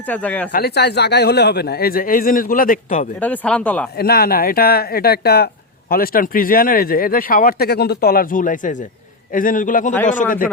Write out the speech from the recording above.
চার জায়গায় আছে। খালি চাই জায়গায় হলে হবে না, এই যে এই জিনিসগুলো দেখতে হবে। এটা কি সালামতলা? না না, এটা এটা একটা হলস্টাইন ফ্রিজিয়ানের, এই যে শাওয়ার থেকে কিন্তু তলার ঝুল আইছে, এই যে এই জিনিসগুলো কিন্তু দর্শকের।